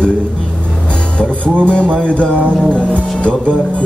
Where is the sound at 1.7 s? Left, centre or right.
Left.